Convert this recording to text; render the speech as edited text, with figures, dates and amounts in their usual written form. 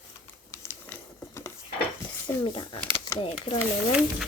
됐습니다. 네, 그러면은.